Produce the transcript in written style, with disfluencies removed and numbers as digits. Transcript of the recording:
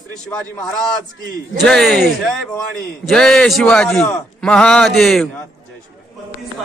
Shri Shivaji Maharaj की जय. जय भवानी. जय शिवाजी महादेव. जय शिवाजी.